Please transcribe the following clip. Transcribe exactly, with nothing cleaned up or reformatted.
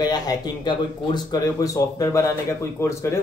या हैकिंग का कोई कोर्स कर रहे हो, कोई सॉफ्टवेयर बनाने का कोई कोर्स कर रहे हो।